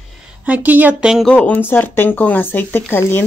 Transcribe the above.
Aquí ya tengo un sartén con aceite caliente.